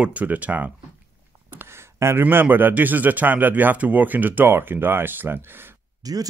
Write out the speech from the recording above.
To the town. And remember that this is the time that we have to work in the dark in the Iceland. Due to